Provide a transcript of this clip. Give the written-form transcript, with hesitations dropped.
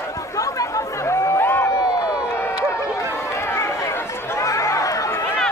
Go back over there.